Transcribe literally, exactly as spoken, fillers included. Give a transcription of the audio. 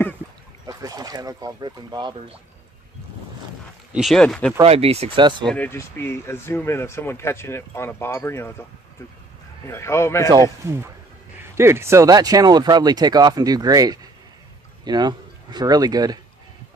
A fishing channel called Rippin' Bobbers. You should. It'd probably be successful. And it'd just be a zoom in of someone catching it on a bobber, you know, it's all, you're like, oh man. It's all, dude, so that channel would probably take off and do great. You know, really good.